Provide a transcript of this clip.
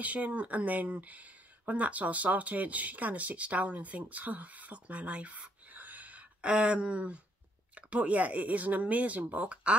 And then when that's all sorted, she kind of sits down and thinks, oh, fuck my life. But yeah, it is an amazing book.